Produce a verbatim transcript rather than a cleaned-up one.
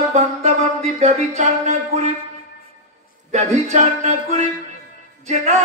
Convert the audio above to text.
বান্দা বান্দি ব্যভিচার না করে, ব্যভিচার না করে, জেনা।